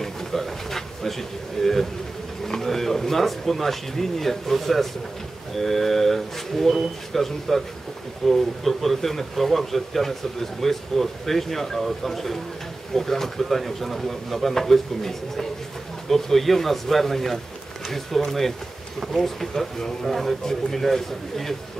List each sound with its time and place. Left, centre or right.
0.0 s a man's voice: centre